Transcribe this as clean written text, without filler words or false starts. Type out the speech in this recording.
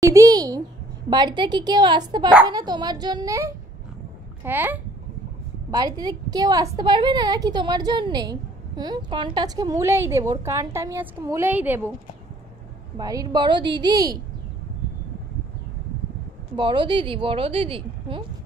দিদি, বাড়িতে কি কেউ আসতে পারবে না তোমার জন্যে? হ্যাঁ, বাড়িতে কেউ আসতে পারবে না নাকি তোমার জন্যে? কানটা আজকে মুলেই দেবো, ওর কানটা আমি আজকে মুলেই দেবো। বাড়ির বড় দিদি, বড় দিদি, বড় দিদি।